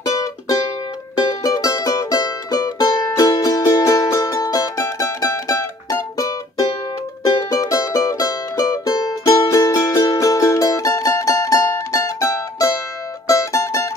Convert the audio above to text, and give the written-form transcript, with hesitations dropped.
(no speech)